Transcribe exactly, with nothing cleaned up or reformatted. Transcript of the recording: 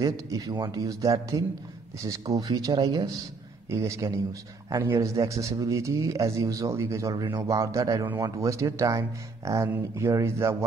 It if you want to use that thing. This is cool feature, I guess you guys can use. And here is the accessibility. As usual, you guys already know about that. I don't want to waste your time. And here is the